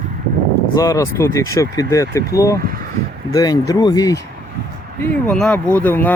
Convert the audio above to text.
Зараз тут, якщо піде тепло, день другий, і вона буде в нас.